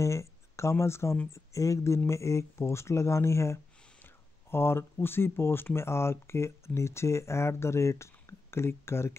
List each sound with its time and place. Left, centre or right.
0.0 s speech: left